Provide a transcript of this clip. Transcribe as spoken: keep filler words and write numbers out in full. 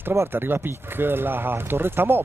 Parte arriva Pick, la torretta mobile.